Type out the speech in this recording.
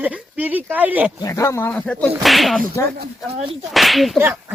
બીડી કાઈ લે. બેઠા માણસ છે તો.